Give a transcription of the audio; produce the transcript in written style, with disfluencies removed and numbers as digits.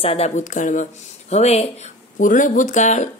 સાદા ભૂતકાળમાં. હવે પૂર્ણ ભૂતકાળ.